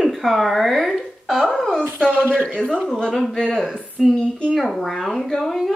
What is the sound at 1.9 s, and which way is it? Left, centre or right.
Speech, right.